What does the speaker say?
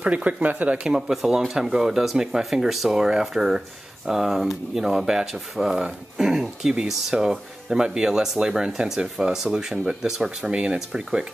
Pretty quick method I came up with a long time ago. It does make my fingers sore after you know, a batch of cubies, so there might be a less labor-intensive solution, but this works for me and it's pretty quick.